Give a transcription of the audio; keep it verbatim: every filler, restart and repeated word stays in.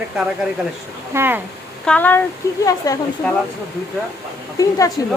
কারাকারি collection. হ্যাঁ, colour কি কি আছে এখন? শুধু কালার ছিল দুইটা, তিনটা ছিল।